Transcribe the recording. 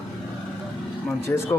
మనం చేసుకో.